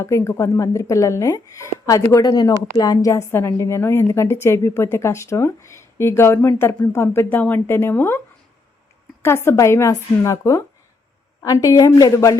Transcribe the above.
ఇంకా కొంతమంది పిల్లల్ని. అది కూడా నేను ఒక ప్లాన్ చేస్తానండి నేను, ఎందుకంటే చేపిపోతే కష్టం. ఈ గవర్నమెంట్ తరపున పంపిద్దామంటేనేమో కాస్త భయం వేస్తుంది నాకు. అంటే ఏం లేదు, వాళ్ళు.